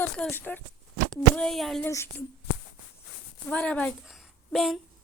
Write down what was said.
Arkadaşlar, buraya yerleştim. Var ya bak ben.